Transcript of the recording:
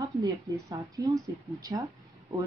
ने अपने साथियों से पूछा और।